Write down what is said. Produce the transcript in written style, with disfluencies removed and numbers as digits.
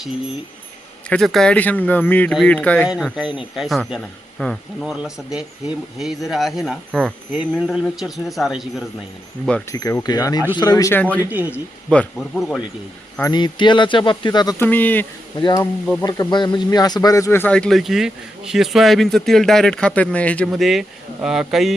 ह्याच्यात काय ॲडिशन, मीठ बीट काय? काही नाही, काही नाही, काही सध्या नाही. जनावरला सध्या हे हे जर आहे ना, हे मिनरल मिक्सचर सुद्धा चारायची गरज नाही ह्याला. बरं, ठीक आहे, ओके. आणि दुसरा विषय आणखी? क्वालिटी ह्याची भरपूर क्वालिटी ह्याची. आणि तेलाच्या बाबतीत आता तुम्ही म्हणजे बरं का, म्हणजे मी असं बऱ्याच वेळेस ऐकलंय की हे सोयाबीनचं तेल डायरेक्ट खाता येत नाही, ह्याच्यामध्ये काही.